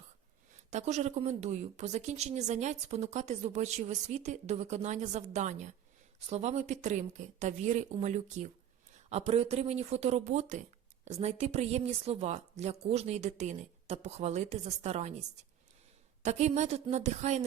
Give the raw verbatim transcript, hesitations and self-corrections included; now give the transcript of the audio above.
Також рекомендую по закінченні занять спонукати здобувачів освіти до виконання завдання словами підтримки та віри у малюків, а при отриманні фотороботи знайти приємні слова для кожної дитини та похвалити за старанність. Такий метод надихає.